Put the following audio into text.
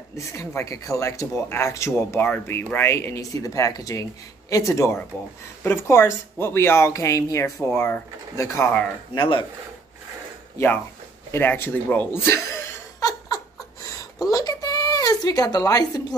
This is kind of like a collectible actual Barbie, right? And you see the packaging. It's adorable. But of course, what we all came here for, the car. Now look, y'all, it actually rolls. But look at this. We got the license